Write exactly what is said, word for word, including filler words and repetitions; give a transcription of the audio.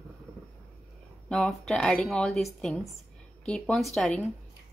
Now after adding all these things, keep on stirring.